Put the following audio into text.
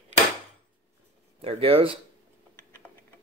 There it goes.